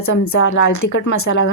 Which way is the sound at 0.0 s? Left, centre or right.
Left.